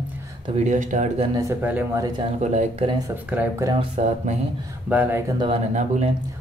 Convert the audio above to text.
तो video start करने से पहले हमारे चैनल को लाइक करें, सब्सक्राइब करें और साथ में ही बेल आइकन दबाना ना भूलें।